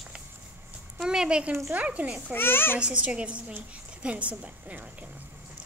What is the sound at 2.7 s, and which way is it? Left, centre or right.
A woman's voice, centre.